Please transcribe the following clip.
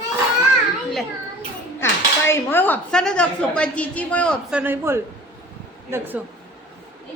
લે, હા, પણ એમાં ઓપ્શન જ દક્ષુ, પણ ચીચીમાં ઓપ્શન હોય. બોલ દક્ષુ.